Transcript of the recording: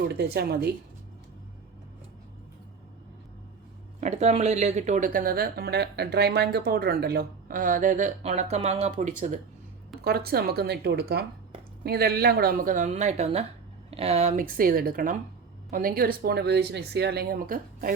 കൊടുത്തേച്ചാൽ മതി. അടുത്ത നമ്മൾ ഇതിലേക്ക് ഇട്ട് കൊടുക്കുന്നത് നമ്മുടെ dry mango powder ഉണ്ടല്ലോ, അതായത് ഉണക്കമാങ്ങ പൊടിച്ചത്, കുറച്ച് നമുക്കൊന്ന് ഇട്ട് കൊടുക്കാം. ഇനി ഇതെല്ലാം കൂടെ നമുക്ക് നന്നായിട്ടൊന്ന് മിക്സ് ചെയ്തെടുക്കണം. ഒന്നെങ്കിൽ ഒരു സ്പൂൺ ഉപയോഗിച്ച് മിക്സ് ചെയ്യുക, അല്ലെങ്കിൽ നമുക്ക് കൈ